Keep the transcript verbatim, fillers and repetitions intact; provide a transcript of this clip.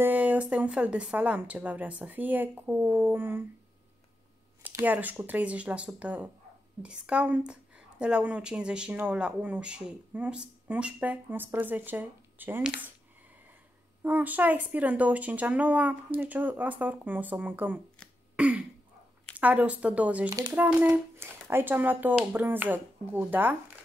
Ăsta e un fel de salam, ceva vrea să fie, cu iarăși cu treizeci la sută discount, de la unu cincizeci și nouă la unu și unsprezece, unsprezece cenți. Așa, expiră în douăzeci și cinci a noua, deci asta oricum o să o mâncăm. Are o sută douăzeci de grame. Aici am luat o brânză Gouda.